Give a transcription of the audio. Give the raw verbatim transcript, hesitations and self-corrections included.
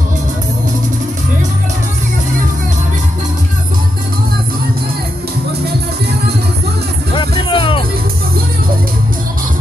Seguimos con la música, seguimos con la fiesta, no la suelte, no la suelte, porque en la tierra del sol está ¡Hola, primo!